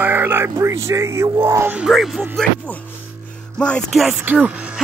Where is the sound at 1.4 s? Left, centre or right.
Right.